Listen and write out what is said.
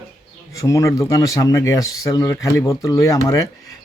সুমনের দোকানের সামনে গ্যাস সিলিন্ডারের খালি বোতল লইয়া আমারে।